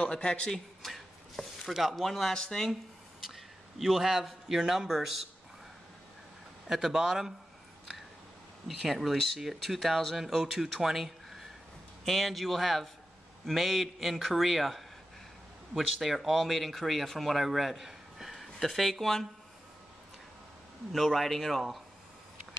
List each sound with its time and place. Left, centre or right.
0.0 s speech: centre
0.8 s a sound: centre
1.7 s speech: centre
3.3 s a man's voice: centre
6.7 s speech: centre
8.6 s speech: centre
20.9 s speech: centre